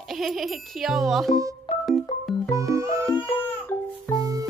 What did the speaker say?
귀여워.